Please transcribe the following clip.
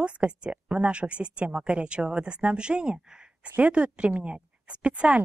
Жесткости в наших системах горячего водоснабжения следует применять специальные.